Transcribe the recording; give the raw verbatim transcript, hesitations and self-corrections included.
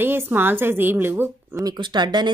Small size ఏం లేవు, మీకు స్టడ్ అనేది.